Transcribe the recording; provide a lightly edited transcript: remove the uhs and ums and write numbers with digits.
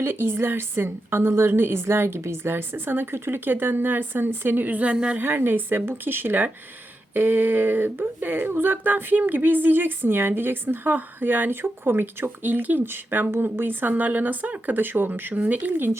İzlersin, anılarını izler gibi izlersin. Sana kötülük edenler, seni üzenler, her neyse bu kişiler böyle uzaktan film gibi izleyeceksin yani. Diyeceksin ha yani çok komik, çok ilginç. Ben bu insanlarla nasıl arkadaş olmuşum, ne ilginç.